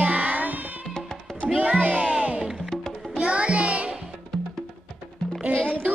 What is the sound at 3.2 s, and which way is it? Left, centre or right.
Music, right.